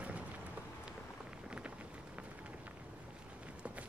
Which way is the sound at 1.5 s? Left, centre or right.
Centre.